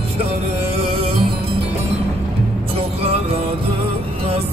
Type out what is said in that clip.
Çok aradım.